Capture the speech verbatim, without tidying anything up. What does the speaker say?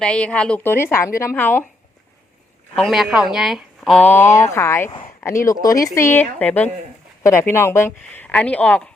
ได้อีกค่ะ ลูกตัวที่สามอยู่น้ำเฮา ของแม่เขาไงอ๋อขาย อันนี้ลูกตัวที่สี่ใส่เบิ้งเพื่อพี่น้องเบิ้งอันนี้ออก